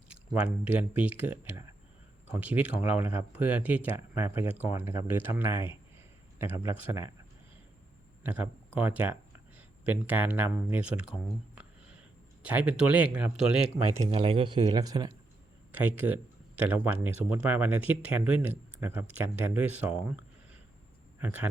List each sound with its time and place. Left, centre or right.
0.1 s speech: centre
8.2 s speech: centre
14.0 s speech: right; by 21.4 s centre